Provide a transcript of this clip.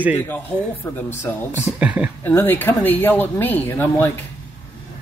Dig a hole for themselves, and then they come and they yell at me, and I'm like,